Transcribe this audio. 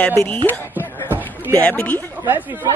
Babbity. Babbity.